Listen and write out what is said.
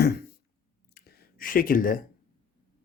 Şu şekilde.